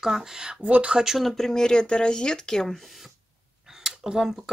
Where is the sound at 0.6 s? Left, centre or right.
Right.